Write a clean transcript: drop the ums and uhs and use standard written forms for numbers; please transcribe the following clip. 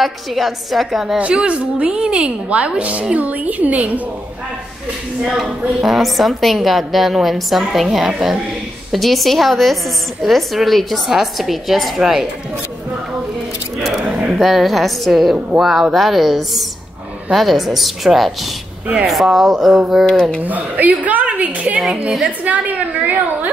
She got stuck on it. She was leaning. Why was she leaning? Well, something got done when something happened. But do you see how this really just has to be just right? And then it has to, wow, that is a stretch. Yeah. Fall over and... You gotta be kidding me. That's not even real.